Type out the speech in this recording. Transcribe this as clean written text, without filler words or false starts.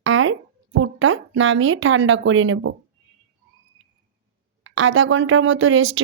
আর পুরটা নামিয়ে ঠান্ডা করে নেব। আধা ঘন্টার মতো রেস্টে।